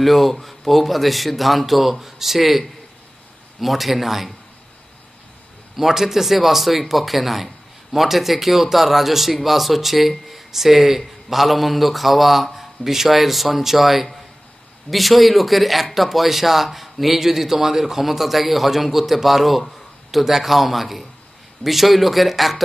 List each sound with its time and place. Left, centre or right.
0.0 s speech: centre
3.6 s speech: centre
5.8 s a man's voice: centre